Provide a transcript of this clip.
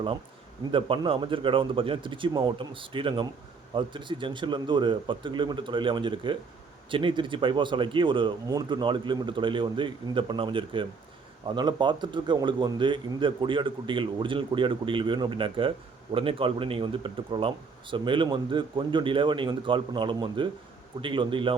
இந்த பண்ணை அமைஞ்சிருக்க இடம் வந்து பார்த்திங்கன்னா திருச்சி மாவட்டம் ஸ்ரீரங்கம். அது திருச்சி ஜங்ஷன்லேருந்து ஒரு 10 கிலோமீட்டர் தொலைவிலே அமைஞ்சிருக்கு. சென்னை திருச்சி பைபாஸ் சாலைக்கு ஒரு 3 to 4 kilometre தொலைவிலே வந்து இந்த பண்ணை அமைஞ்சிருக்கு. அதனால் பார்த்துட்டு இருக்க உங்களுக்கு வந்து இந்த கொடியாடு குட்டிகள், ஒரிஜினல் கொடியாடு குட்டிகள் வேணும் அப்படின்னாக்க உடனே கால் பண்ணி நீங்கள் வந்து பெற்றுக்கொள்ளலாம். ஸோ மேலும் வந்து கொஞ்சம் டிலேவாக நீங்கள் வந்து கால் பண்ணாலும் வந்து குட்டிகள் வந்து இல்லாமல்.